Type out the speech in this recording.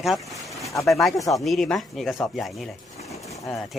ครับ เอาใบไม้กระสอบนี้ดีไหมนี่กระสอบใหญ่นี่เลย เท